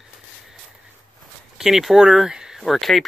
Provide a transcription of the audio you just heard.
Kenny Porter, or KP.